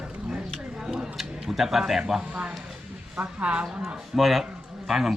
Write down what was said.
รู้จักปลาแตบบ่ ปลาขาวเนาะ บ่แล้วปลาน้ำ